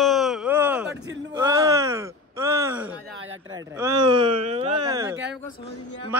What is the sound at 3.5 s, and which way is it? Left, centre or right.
A man's voice, centre.